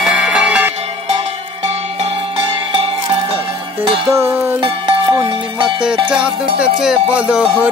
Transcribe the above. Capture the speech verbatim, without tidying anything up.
দোল পূর্ণিমাতে চাঁদ উঠেছে বলো।